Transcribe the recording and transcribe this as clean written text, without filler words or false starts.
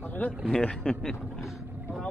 Oh, did it? Yeah.